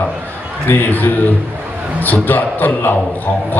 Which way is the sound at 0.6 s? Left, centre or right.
Left.